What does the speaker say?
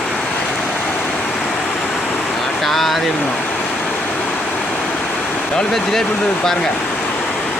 ஆட்டாது இருக்கணும். எவ்வளோ பேர் ஜிலேபி விழுந்தது பாருங்கள்.